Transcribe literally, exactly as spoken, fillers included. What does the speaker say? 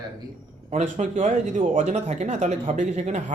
আর কি। অনেক সময় কী হয়, যদি অজানা থাকে না, তাহলে ঘাবড়ে গিয়ে সেখানে।